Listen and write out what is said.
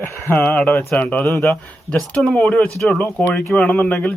അട വെച്ചാണ് കേട്ടോ. അത് ഇതാ ജസ്റ്റ് ഒന്ന് മൂടി വെച്ചിട്ടേ ഉള്ളൂ. കോഴിക്ക് വേണമെന്നുണ്ടെങ്കിൽ.